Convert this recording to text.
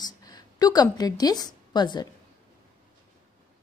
To complete this puzzle.